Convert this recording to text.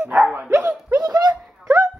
No, you won't do it. Mickey, Mickey, come here. Come on.